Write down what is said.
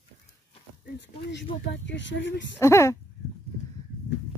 And SpongeBob at your service.